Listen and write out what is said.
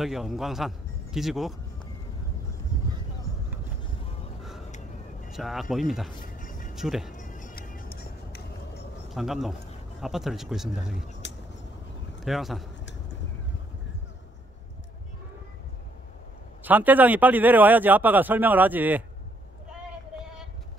여기가 은광산 기지국 쫙 보입니다. 줄에 반감동 아파트를 짓고 있습니다. 저기 백양산. 산대장이 빨리 내려와야지 아빠가 설명을 하지. 그래.